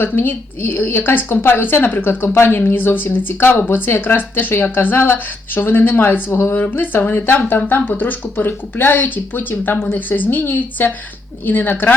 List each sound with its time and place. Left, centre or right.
0.0 s speech: left
2.0 s speech: left